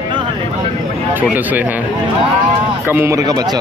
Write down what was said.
छोटे से हैं, कम उम्र का बच्चा।